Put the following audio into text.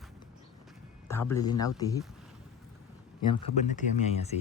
ધાબળી લઈને આવતી હી, એને ખબર નથી અમે અહીંયા છીએ.